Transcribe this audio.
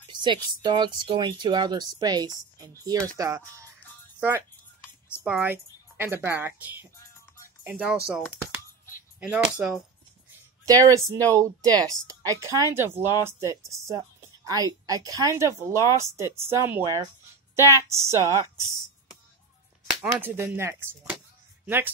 6 Dogs Going to Outer Space, and here's the front spy and the back. And also, there is no disc. I kind of lost it. So I kind of lost it somewhere. That sucks. On to the next one. Next.